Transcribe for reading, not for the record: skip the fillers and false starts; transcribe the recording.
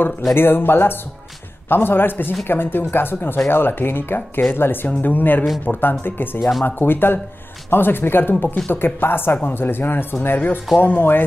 La herida de un balazo. Vamos a hablar específicamente de un caso que nos ha llegado a la clínica, que es la lesión de un nervio importante que se llama cubital. Vamos a explicarte un poquito qué pasa cuando se lesionan estos nervios, cómo es